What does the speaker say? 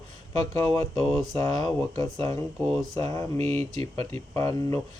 bhagavato sāvakasaṅgho, sāmīcipaṭipanno